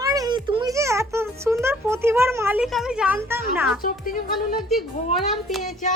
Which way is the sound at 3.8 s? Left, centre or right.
Left.